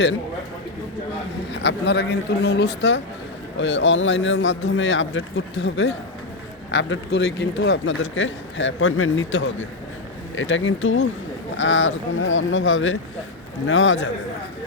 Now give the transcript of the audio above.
আপনারা কিন্তু নুলুস্তা ওই অনলাইনের মাধ্যমে আপডেট করতে হবে। আপডেট করে কিন্তু আপনাদেরকে অ্যাপয়েন্টমেন্ট নিতে হবে। এটা কিন্তু আর কোনো অন্যভাবে নেওয়া যাবে না।